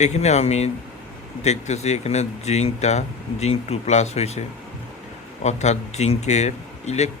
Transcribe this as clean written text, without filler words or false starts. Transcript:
এখানে আমি দেখতেছি এখানে জিঙ্ক 2+ হয়েছে, অর্থাৎ জিঙ্কের।